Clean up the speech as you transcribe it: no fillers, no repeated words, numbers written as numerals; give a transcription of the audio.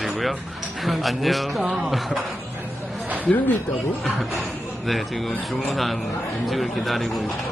이고요. 안녕. 멋있다. 이런 게 있다고? 네, 지금 주문한 음식을 기다리고.